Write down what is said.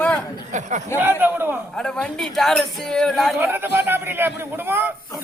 ஏன் விடுவோம்? அட வண்டி டாரஸ் லாரி. சொல்றதை பார்த்தா அப்படி இல்லையா? அப்படி விடுவோம்.